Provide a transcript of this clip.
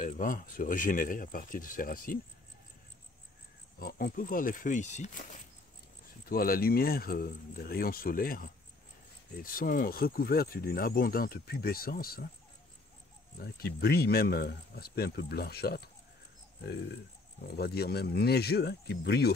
Elle va se régénérer à partir de ses racines. On peut voir les feuilles ici, surtout à la lumière des rayons solaires. Elles sont recouvertes d'une abondante pubescence, hein, qui brille même, aspect un peu blanchâtre, on va dire même neigeux, hein, qui brille au